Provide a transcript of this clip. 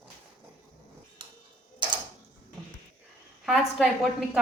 हाच ट्रायपॉड मी.